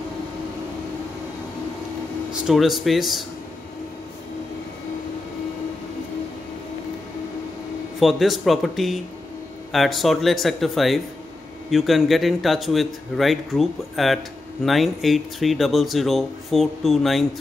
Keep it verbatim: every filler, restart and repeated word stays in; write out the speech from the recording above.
Storage space. For this property at Salt Lake Sector five, you can get in touch with Right Group at nine eight three zero zero four two nine.